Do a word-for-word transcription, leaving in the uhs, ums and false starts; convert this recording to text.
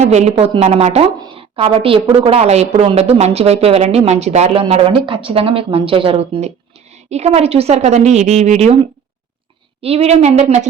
వెళ్ళిపోతుంది అనమాట. కాబట్టి ఎప్పుడు కూడా అలా ఎప్పుడు ఉండొద్దు. మంచి వైపే వెళ్ళండి, మంచి దారిలో నడవండి, ఖచ్చితంగా మీకు మంచిగా జరుగుతుంది. ఇక మరి చూసారు కదండి, ఇది ఈ వీడియో. ఈ వీడియో మీ అందరికి నచ్చిన.